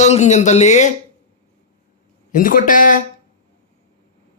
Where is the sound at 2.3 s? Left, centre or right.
Left.